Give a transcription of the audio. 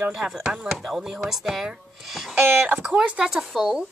I'm like the only horse there. And of course that's a foal.